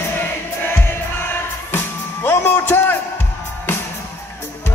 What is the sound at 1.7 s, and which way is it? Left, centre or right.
Music, left.